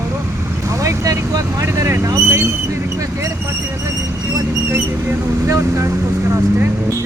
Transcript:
ಅವರು ಅವೈಜ್ಞಾನಿಕವಾಗಿ ಮಾಡಿದ್ದಾರೆ. ನಾವು ಕೈ ಮುಗಿದು ರಿಕ್ವೆಸ್ಟ್ ಏನಕ್ಕೆ ಮಾಡ್ತೀವಿ ಅಂದರೆ, ನಿಮ್ಮ ಜೀವ ನಿಮ್ಮ ಕೈಲಿರಲಿ ಅನ್ನೋ ಒಂದೇ ಒಂದು ಕಾರಣಕ್ಕೋಸ್ಕರ ಅಷ್ಟೇ.